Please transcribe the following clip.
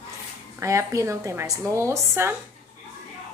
Aí a pia não tem mais louça.